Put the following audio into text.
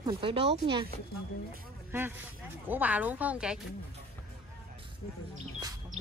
Mình phải đốt nha. Ha, của bà luôn phải không chị?